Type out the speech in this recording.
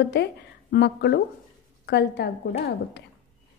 ಮಕ್ಕಳು ಕಲ್ತಾಗ ಕೂಡ ಆಗುತ್ತೆ.